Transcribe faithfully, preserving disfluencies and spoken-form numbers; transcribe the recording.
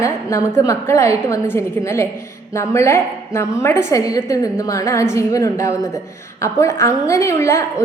നമുക്ക് മക്കളായിട്ട് വന്ന് ജനിക്കുന്നത് അല്ലേ? നമ്മളെ നമ്മുടെ ശരീരത്തിൽ നിന്നുമാണ് ആ ജീവൻ ഉണ്ടാവുന്നത്. അപ്പോൾ അങ്ങനെയുള്ള.